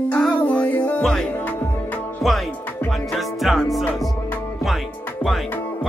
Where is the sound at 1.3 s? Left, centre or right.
Left.